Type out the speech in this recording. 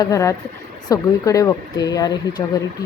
घरात सगळीकडे बघते, अरे हिच्या घरी.